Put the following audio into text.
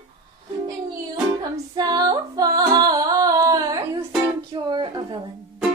And you've come so far. You think you're a villain.